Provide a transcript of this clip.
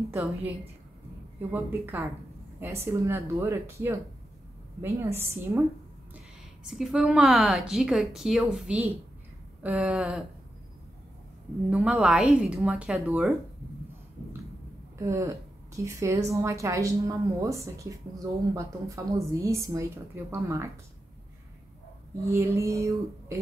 Então, gente, eu vou aplicar essa iluminadora aqui, ó, bem acima. Isso aqui foi uma dica que eu vi numa live de um maquiador que fez uma maquiagem numa moça que usou um batom famosíssimo aí que ela criou com a MAC. E ele